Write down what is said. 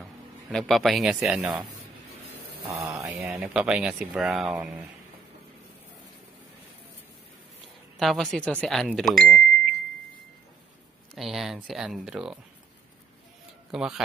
Nagpapahinga si ano. Ayan, nagpapahinga si Brown. Tapos ito si Andrew. Ayan, si Andrew. Kumakain.